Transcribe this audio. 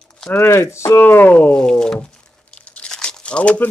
Alright, so I'll open